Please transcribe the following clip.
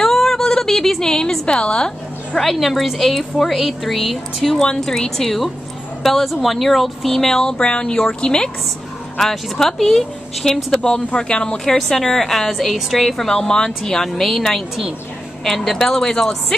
Adorable little baby's name is Bella. Her ID number is A4832132. Bella's a 1-year-old female brown Yorkie mix. She's a puppy. She came to the Baldwin Park Animal Care Center as a stray from El Monte on May 19th. And Bella weighs all of 6